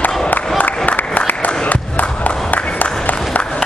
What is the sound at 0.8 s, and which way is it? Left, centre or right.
Applause, left.